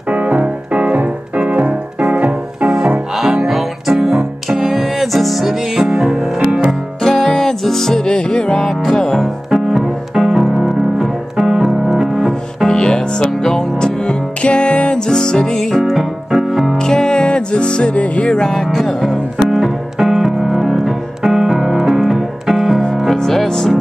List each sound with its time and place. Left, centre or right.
0.1 s music: right
3.4 s music: centre
7.0 s music: centre
12.6 s music: centre
15.8 s piano: centre
16.4 s music: centre
16.7 s music: centre
18.3 s music: centre
19.3 s piano: centre
23.0 s music: centre